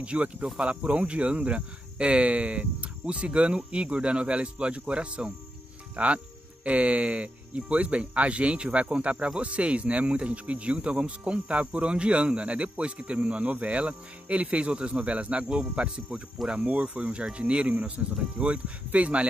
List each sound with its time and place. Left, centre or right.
0.0 s speech: right
18.4 s speech: centre
18.9 s speech: right